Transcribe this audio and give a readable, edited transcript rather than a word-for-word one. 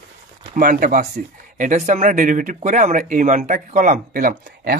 মানটা পাচ্ছি। এটা হচ্ছে আমরা ডেরিভেটিভ করে আমরা এই মানটা কি করলাম, পেলাম।